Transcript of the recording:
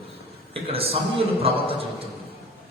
ఇక్కడ సమూయేలు ప్రవక్త చెబుతుంది.